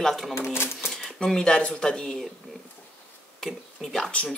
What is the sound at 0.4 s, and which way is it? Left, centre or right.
Speech, left.